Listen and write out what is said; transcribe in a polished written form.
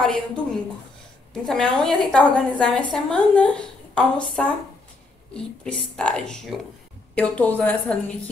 Faria no domingo. Pintar minha unha, tentar organizar minha semana, almoçar e ir pro estágio. Eu tô usando essa linha aqui.